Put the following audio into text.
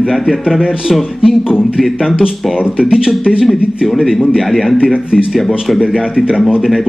Attraverso incontri e tanto sport, 18ª edizione dei mondiali antirazzisti a Bosco Albergati tra Modena e